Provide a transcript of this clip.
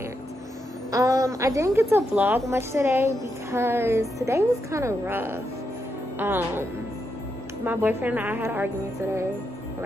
I didn't get to vlog much today because today was kind of rough. My boyfriend and I had an argument today.